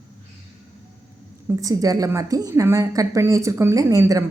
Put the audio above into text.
Mixie ஜாரில் மாற்றி நம்ம கட் பண்ணி வச்சுருக்கோம் இல்லையா நேந்திரம்.